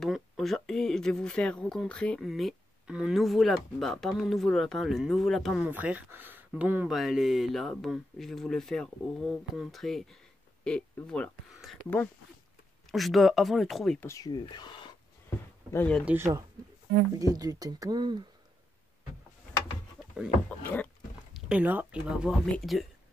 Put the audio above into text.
Bon, aujourd'hui, je vais vous faire rencontrer mon nouveau lapin, bah, pas mon nouveau lapin, le nouveau lapin de mon frère. Bon, bah, elle est là. Bon, je vais vous le faire rencontrer et voilà. Bon, je dois avant le trouver parce que là, il y a déjà des deux tintons. On y voit bien. Et là, il va voir mes deux.